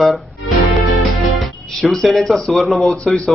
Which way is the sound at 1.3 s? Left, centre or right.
Centre.